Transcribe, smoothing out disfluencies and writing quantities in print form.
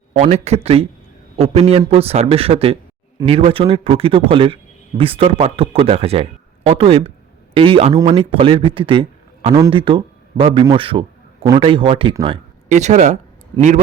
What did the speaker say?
অনেক ক্ষেত্রেই opinion pole সার্ভের সাথে নির্বাচনের প্রকৃত ফলের বিস্তর পার্থক্য দেখা যায়। অতএব এই আনুমানিক ফলের ভিত্তিতে আনন্দিত বা বিমর্ষ কোনোটাই হওয়া ঠিক নয়। এছাড়া।